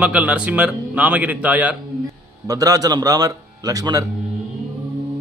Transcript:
மக்கள் நரசிம்மர், நாமகிரி தாயார், பத்ராச்சலம் ராமர், லக்ஷ்மணர்.